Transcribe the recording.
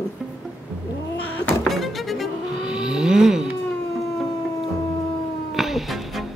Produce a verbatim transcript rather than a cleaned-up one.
Mm.